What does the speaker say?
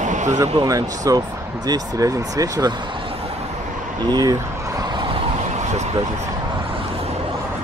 Это уже было, наверное, часов 10 или 11 вечера. И сейчас, подождите.